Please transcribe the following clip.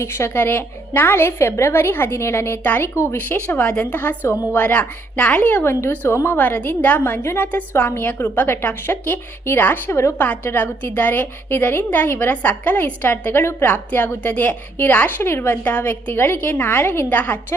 ವೀಕ್ಷಕರೇ, ನಾಳೆ ಫೆಬ್ರವರಿ 17ನೇ ತಾರೀಕು ವಿಶೇಷವಾದಂತಹ ಸೋಮವಾರ. ನಾಳೆಯ ಒಂದು ಸೋಮವಾರದಿಂದ ಮಂಜುನಾಥ ಸ್ವಾಮಿಯ ಕೃಪಕಟಾಕ್ಷಕ್ಕೆ ಈ ರಾಶಿಯವರು ಪಾತ್ರರಾಗುತ್ತಿದ್ದಾರೆ. ಇದರಿಂದ ಇವರ ಸಕಲ ಇಷ್ಟಾರ್ಥಗಳು ಪ್ರಾಪ್ತಿಯಾಗುತ್ತದೆ. ಈ ರಾಶಿಯಲ್ಲಿರುವಂತಹ ವ್ಯಕ್ತಿಗಳಿಗೆ ನಾಳೆಯಿಂದ.